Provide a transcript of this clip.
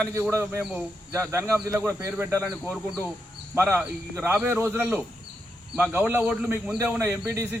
కూడా మేము జనగాం జిల్లా కూడా పేరు పెట్టాలని కోరుకుంటూ, మరి రాబోయే రోజులలో మా గౌళ్ళ ఓట్లు మీకు ముందే ఉన్న ఎంపీటీసీ.